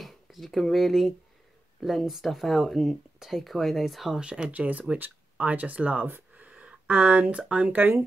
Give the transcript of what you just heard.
Because you can really blend stuff out and take away those harsh edges, which I just love. And I'm going